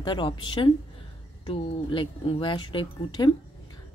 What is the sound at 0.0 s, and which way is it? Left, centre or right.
A woman's voice, centre.